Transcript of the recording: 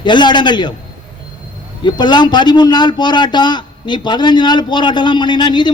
எல்லா இடங்கள்லையும். இப்பெல்லாம் 13 நாள் போராட்டம், நீ 15 நாள் போராட்டம்லாம் பண்ணினா நீதி.